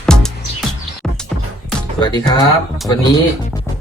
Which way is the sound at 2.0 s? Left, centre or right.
Centre.